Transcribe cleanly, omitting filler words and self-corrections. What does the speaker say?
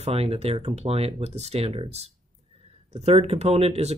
That they are compliant with the standards. The third component is a